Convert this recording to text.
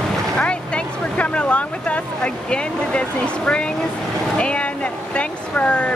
All right, thanks for coming along with us again to Disney Springs, and thanks for